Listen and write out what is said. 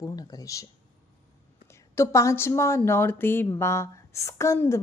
પૂર્ણ કરે છે. તો પાંચમા નોરતે માં સ્કંદ.